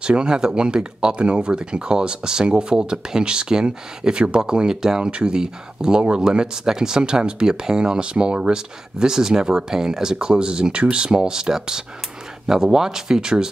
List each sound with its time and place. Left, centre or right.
0.0 s speech: right